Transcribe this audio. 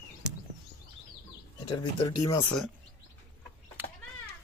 এটার ভিতরে ডিম আছে।